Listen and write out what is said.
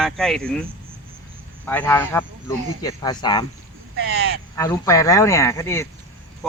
ใกล้ถึง ปลายทางครับ หลุมที่7พา3 8 หลุม8แล้วเนี่ยคดี